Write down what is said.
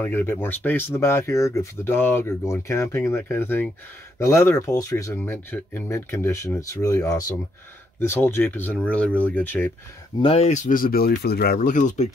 To get a bit more space in the back here, good for the dog or going camping and that kind of thing. The leather upholstery is in mint condition. It's really awesome. This whole Jeep is in really, really good shape. Nice visibility for the driver. Look at those big